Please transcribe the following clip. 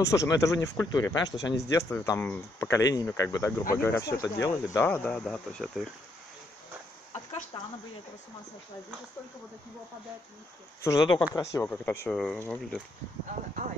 Ну, слушай, ну это же не в культуре, понимаешь, то есть они с детства там поколениями, как бы, да, грубо Они говоря, все это делали. Да, то есть это их. От каштана бы я этого с ума сошла. Здесь же столько вот от него опадает листьев. Слушай, зато как красиво, как это все выглядит.